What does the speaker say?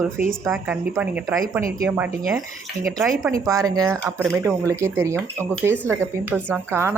ஒரு face pack கண்டிப்பாக நீங்கள் ட்ரை பண்ணியிருக்கவே மாட்டீங்க. நீங்கள் ட்ரை பண்ணி பாருங்கள், அப்புறமேட்டு உங்களுக்கே தெரியும் உங்கள் ஃபேஸில் இருக்க பிம்பிள்ஸ்லாம் காண.